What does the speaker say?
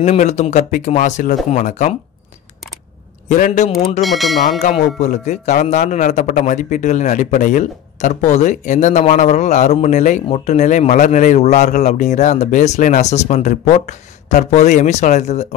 இன்னும் எழுத்தும் கற்பிக்கும் ஆசிரியர்களுக்கும் வணக்கம். 2, 3 மற்றும் 4ஆம் வகுப்புகளுக்கு கடந்த ஆண்டு நடத்தப்பட்ட மதிப்பீட்டுகளின் அடிப்படையில் தற்போது எந்தெந்த மாணவர்கள் அரும்பு நிலை, மொட்டு நிலை, மலர் நிலையில் உள்ளார்கள் அப்படிங்கிற அந்த baseline assessment report தற்போது எமிஸ்.